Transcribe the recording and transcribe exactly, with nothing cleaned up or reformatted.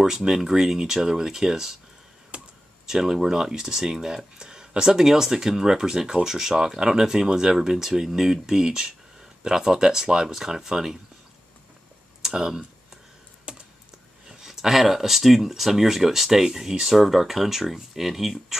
Course, men greeting each other with a kiss. Generally, we're not used to seeing that. Uh, something else that can represent culture shock. I don't know if anyone's ever been to a nude beach, but I thought that slide was kind of funny. Um, I had a, a student some years ago at State. He served our country, and he